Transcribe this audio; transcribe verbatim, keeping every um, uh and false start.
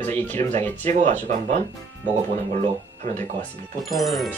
그래서 이 기름장에 찍어가지고 한번 먹어보는 걸로 하면 될 것 같습니다. 보통.